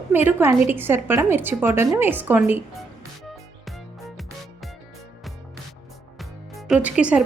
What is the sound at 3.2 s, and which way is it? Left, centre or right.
Music, centre.